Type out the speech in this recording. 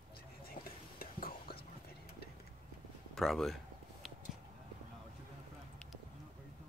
See, they think they're cool because we're videotaping. Probably.